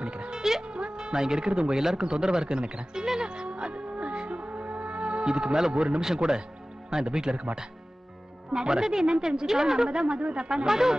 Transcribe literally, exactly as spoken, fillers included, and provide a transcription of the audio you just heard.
பண்ணிக்கிறேன். நான் இங்க இருக்கிறது உங்க எல்லாருக்கும் தொந்தரவா இருக்குன்னு நினைக்கிறேன். இல்ல இல்ல, அது இதுக்கு மேல ஒரு நிமிஷம் கூட நான் இந்த வீட்டுல இருக்க மாட்டேன். நடந்தது என்னன்னு தெரிஞ்சுக்கோ. நம்ம தான் மதுவை தப்பா மது.